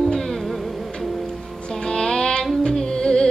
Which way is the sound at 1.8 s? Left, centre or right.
Left.